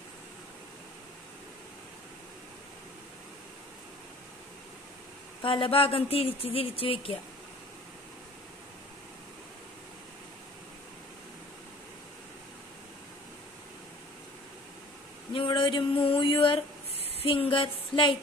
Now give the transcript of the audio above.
പല ഭാഗം തിരിച്ച് തിരിച്ച് വെക്കുക. ഇനി ഇവിടെ ഒരു move your finger slide.